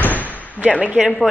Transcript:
Ya me quieren poner.